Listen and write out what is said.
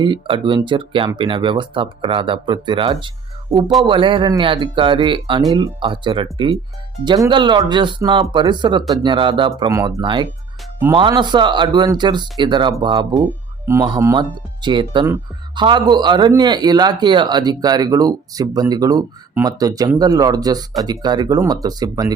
Adventure ಕ್ಯಾಂಪಿನ ವ್ಯವಸ್ಥಾಪಕರಾದ Prithviraj, ಉಪ ವಲಯಾರಣ್ಯಾಧಿಕಾರಿ Anil ಆಚರಟ್ಟಿ, jungle ಲಾಡ್ಜಸ್ನ ಪರಿಸರ ತಜ್ಞರಾದ ಪ್ರಮೋದ್ ನಾಯ್ಕ್, ಮಾನಸ ಅಡ್ವೆಂಚರ್ಸ್ ಇದರ ಬಾಬು, ಮೊಹಮ್ಮದ್, ಚೇತನ್ ಹಾಗೂ ಅರಣ್ಯ ಇಲಾಖೆಯ ಅಧಿಕಾರಿಗಳು, ಸಿಬ್ಬಂದಿಗಳು ಮತ್ತು ಜಂಗಲ್ ಲಾಡ್ಜಸ್ ಅಧಿಕಾರಿಗಳು ಮತ್ತು ಸಿಬ್ಬಂದಿ.